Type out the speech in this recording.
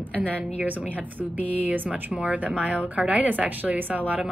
And then years when we had flu B is much more of that myocarditis. Actually, we saw a lot of